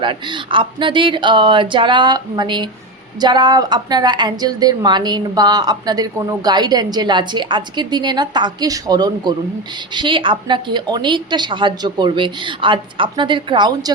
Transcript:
আপনাদের যারা আপনারা অ্যাঞ্জেলদের মানেন বা আপনাদের কোনো গাইড অ্যাঞ্জেল আছে, আজকের দিনে না তাকে স্মরণ করুন, সে আপনাকে অনেকটা সাহায্য করবে। আর আপনাদের ক্রাউন।